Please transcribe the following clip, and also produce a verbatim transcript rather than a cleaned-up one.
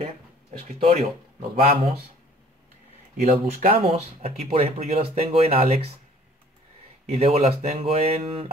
Escritorio. Nos vamos y las buscamos. Aquí, por ejemplo, yo las tengo en Alex y luego las tengo en.